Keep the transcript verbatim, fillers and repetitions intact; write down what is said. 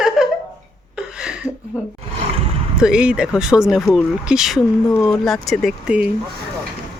তো এই দেখো সজনে ফুল, কি সুন্দর লাগছে দেখতে।